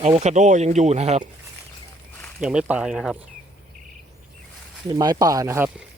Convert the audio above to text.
อะโวคาโดยังอยู่นะครับ ยังไม่ตายนะครับ มีไม้ป่านะครับ